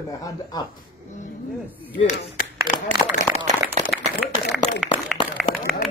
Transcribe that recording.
A hand up. Yes. A hand up. Not a hand out, but a hand.